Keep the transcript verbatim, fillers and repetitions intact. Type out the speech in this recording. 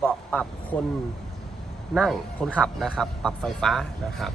เบาะปรับคน นั่งคนขับนะครับ ปรับไฟฟ้านะครับ